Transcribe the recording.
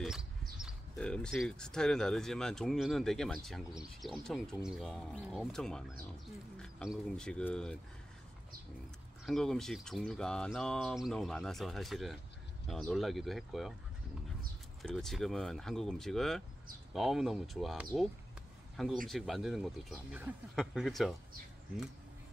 음식 스타일은 다르지만 종류는 되게 많지. 한국 음식이 엄청 종류가 엄청 많아요. 한국 음식 종류가 너무너무 많아서 사실은 놀라기도 했고요. 그리고 지금은 한국 음식을 너무너무 좋아하고 한국 음식 만드는 것도 좋아합니다. 그렇죠? 음?